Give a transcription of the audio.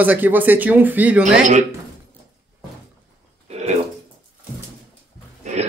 Aqui você tinha um filho, né?